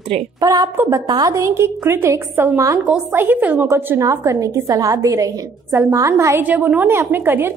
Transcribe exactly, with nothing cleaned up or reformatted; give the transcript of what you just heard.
पर आपको बता दें कि क्रिटिक्स सलमान को सही फिल्मों का चुनाव करने की सलाह दे रहे हैं। सलमान भाई जब उन्होंने अपने करियर।